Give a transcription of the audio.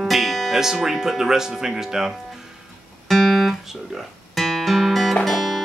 D. Now this is where you put the rest of the fingers down. So go.